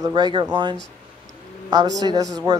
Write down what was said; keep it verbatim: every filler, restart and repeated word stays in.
The regular lines. Obviously, this is where